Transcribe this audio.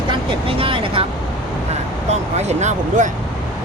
การเก็บง่ายๆนะครับ กล้องขอให้เห็นหน้าผมด้วย